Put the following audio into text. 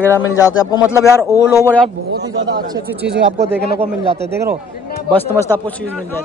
वगैरह मिल जाते हैं आपको। मतलब यार ऑल ओवर यार बहुत ही ज़्यादा अच्छी अच्छी चीज़ें आपको देखने को मिल जाते हैं। देख रहे हो मस्त मस्त आपको चीज़ मिल जाती है।